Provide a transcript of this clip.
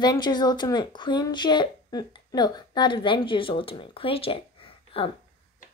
Avengers Ultimate Quinjet. No, not Avengers Ultimate Quinjet.